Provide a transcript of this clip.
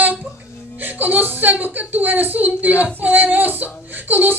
Conocemos que tú eres un Dios poderoso. Conocemos.